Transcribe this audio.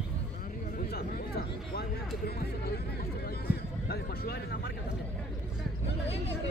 Gonza, Gonza, Juan, pero más cerradito, más cerradito. Dale, para ayudar en la marca también.